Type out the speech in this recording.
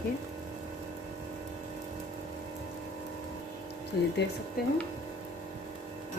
तो ये देख सकते हैं।